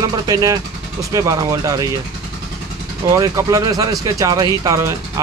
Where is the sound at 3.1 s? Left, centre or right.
Centre.